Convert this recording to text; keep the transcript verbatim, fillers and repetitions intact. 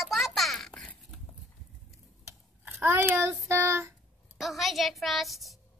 Hi, Elsa. Oh, hi, Jack Frost.